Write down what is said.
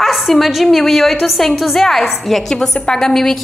Acima de R$ 1.800. E aqui você paga R$